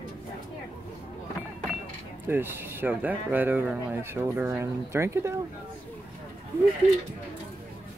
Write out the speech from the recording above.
Just shove that right over my shoulder and drink it down.